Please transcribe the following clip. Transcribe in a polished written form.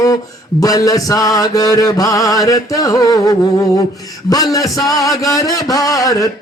बलसागर भारत हो, बलसागर भारत.